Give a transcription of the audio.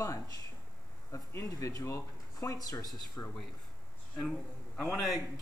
Bunch of individual point sources for a wave. And I want to